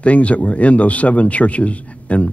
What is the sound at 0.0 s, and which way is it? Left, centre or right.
Speech, left.